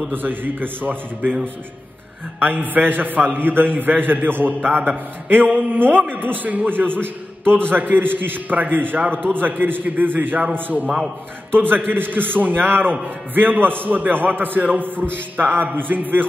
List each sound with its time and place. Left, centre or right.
0.1 s a man's voice: right
2.5 s a man's voice: right